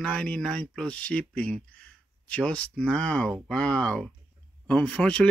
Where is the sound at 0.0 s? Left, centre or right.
Centre.